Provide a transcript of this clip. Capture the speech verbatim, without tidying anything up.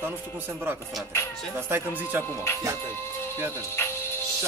Dar nu știu cum se îmbracă, frate. Ce? Dar stai că-mi zici acum. Fii atent. Fii atent.